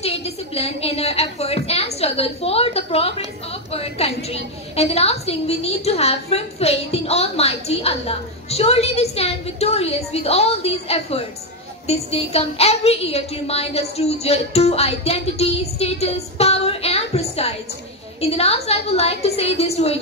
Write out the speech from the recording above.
Stay disciplined in our efforts and struggle for the progress of our country. And the last thing, we need to have firm faith in Almighty Allah. Surely we stand victorious with all these efforts. This day comes every year to remind us to identity, status, power and prestige. In the last, I would like to say this to our